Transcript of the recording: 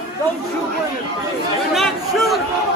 Don't shoot women. You're not shooting.